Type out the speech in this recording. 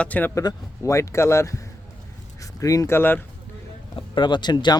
পাচ্ছেন আপনারা white colour, green colour, আপনারা পাচ্ছেন জাম।